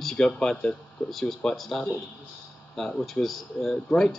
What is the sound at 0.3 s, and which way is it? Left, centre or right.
Speech, centre.